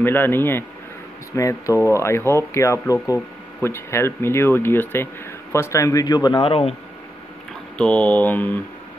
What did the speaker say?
मिला नहीं है उसमें। तो I hope कि आप लोगों को कुछ हेल्प मिली होगी उससे। First time video बना रहा हूँ तो।